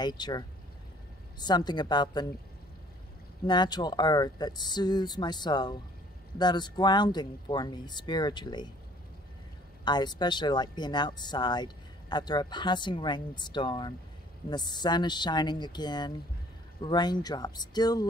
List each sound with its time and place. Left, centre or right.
0.0 s speech: centre
3.4 s speech: centre
9.8 s speech: centre